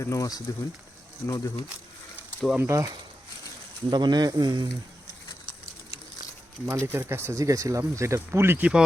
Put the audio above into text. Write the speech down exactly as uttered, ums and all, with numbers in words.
No আছে দেখুন, no দেখুন। তো আমরা আমরা মানে উম, মালিকের কাছে জিজ্ঞাসিলাম যে এটা পুলি কি পাওয়া।